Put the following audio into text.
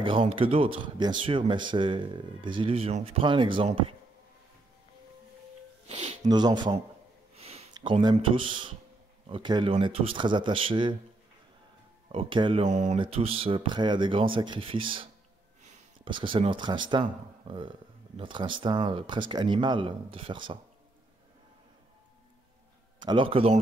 Grande que d'autres, bien sûr, mais c'est des illusions. Je prends un exemple. Nos enfants, qu'on aime tous, auxquels on est tous très attachés, auxquels on est tous prêts à des grands sacrifices, parce que c'est notre instinct presque animal de faire ça. Alors que dans le